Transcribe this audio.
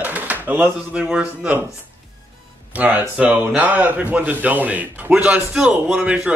Unless there's something worse than those. Alright, so now I gotta pick one to donate, which I still want to make sure